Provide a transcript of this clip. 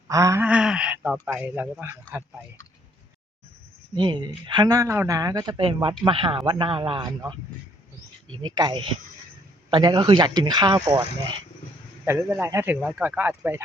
ต่อไปเราจะต้องหาทางไป นี่ข้างหน้าเรานะก็จะเป็นวัดมหาวนารามเนาะ อีกไม่ไกล ตอนนี้ก็คืออยากกินข้าวก่อนไง แต่ไม่เป็นไรถ้าถึงวัดก่อนก็อาจจะไป